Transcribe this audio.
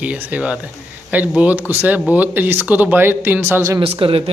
ये सही बात है। आज बहुत खुश है, बहुत। इसको तो भाई 3 साल से मिस कर रहे थे।